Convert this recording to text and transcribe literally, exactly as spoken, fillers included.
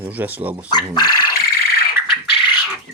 Вже слабо сьогодні.